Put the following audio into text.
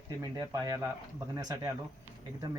ते मेंढ्या पाहायला बघण्यासाठी आलो एकदम.